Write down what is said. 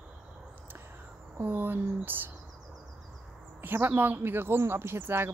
Und ich habe heute Morgen mit mir gerungen, ob ich jetzt sage,